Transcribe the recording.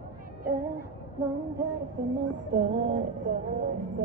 Yeah, 너는 beautiful monster.